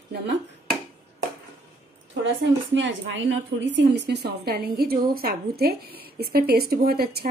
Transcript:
नमक, थोड़ा सा हम इसमें अजवाइन और थोड़ी सी हम इसमें सौंफ डालेंगे। जो साबुत है इसका टेस्ट बहुत अच्छा।